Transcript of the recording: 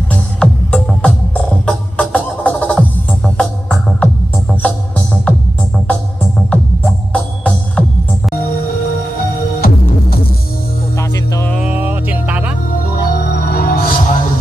Puta sinto cinta ba?